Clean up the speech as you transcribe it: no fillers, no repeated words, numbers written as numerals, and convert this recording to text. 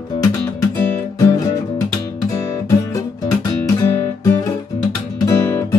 (no speech)